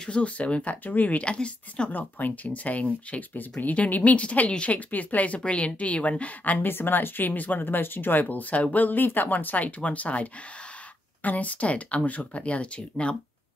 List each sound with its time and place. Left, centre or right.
0.0 s speech: left
1.2 s speech: left
1.9 s speech: left
3.7 s speech: left
6.6 s speech: left